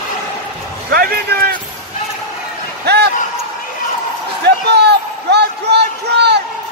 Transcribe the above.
Drive into him. Half. Step up. Drive, drive, drive.